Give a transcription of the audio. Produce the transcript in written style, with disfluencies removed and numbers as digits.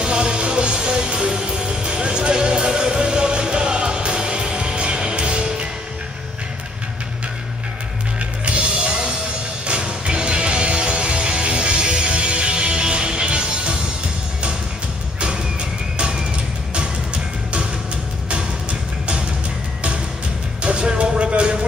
I tell you what, Rebellion.